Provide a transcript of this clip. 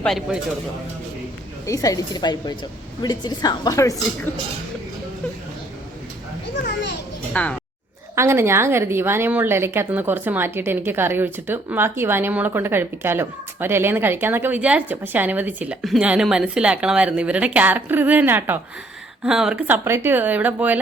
പരിപ്പൊഴിച്ചു കൊടുക്കും. ഈ സൈഡ് ഇച്ചിരി പരിപ്പൊഴിച്ചു, ഇവിടെ ഇച്ചിരി സാമ്പാർ ഒഴിച്ചേക്കും. ആ, അങ്ങനെ ഞാൻ കരുതി ഇവാനിയമ്മോളുടെ ഇലക്കകത്തുനിന്ന് കുറച്ച് മാറ്റിയിട്ട് എനിക്ക് കറി ഒഴിച്ചിട്ട് ബാക്കി ഇവാനിയമ്മോളെ കൊണ്ട് കഴിപ്പിക്കാലോ, ഒരിലയെന്ന് കഴിക്കാന്നൊക്കെ വിചാരിച്ചു. പക്ഷെ അനുവദിച്ചില്ല. ഞാൻ മനസ്സിലാക്കണമായിരുന്നു ഇവരുടെ ക്യാരക്ടർ ഇത് തന്നെ കേട്ടോ. അവർക്ക് സെപ്പറേറ്റ് എവിടെ പോയാലും.